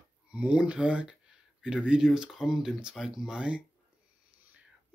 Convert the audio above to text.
Montag wieder Videos kommen, dem 2. Mai.